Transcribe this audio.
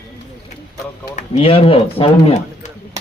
VRO Soumya.